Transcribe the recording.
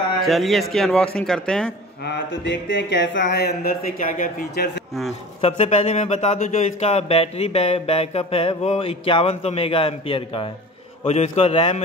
चलिए इसकी अनबॉक्सिंग करते हैं। हाँ, तो देखते हैं कैसा है अंदर से, क्या क्या फीचर्स हैं। सबसे पहले मैं बता दूं जो इसका बैटरी बैकअप है वो 5100 मेगा एम्पियर का है, और जो इसका रैम।